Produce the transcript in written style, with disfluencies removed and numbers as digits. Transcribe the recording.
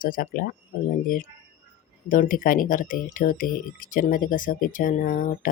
तोच आपला म्हणजे दोन ठिकाणी करते ठेवते. किचनमध्ये कसं किचन.